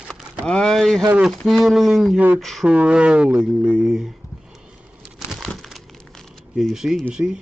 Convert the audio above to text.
I have a feeling you're trolling me. Yeah, you see? You see?